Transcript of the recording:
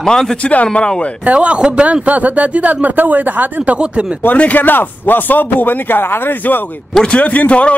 Maanta jid aan maraan waay. Ee waa ku beentaas, haddaad jidaad marta weydaxaad inta ku timid. War ninka dhaaf, waa soo buuba ninkaan xadradiisa waa ogeyd. War jidadkii inta hore.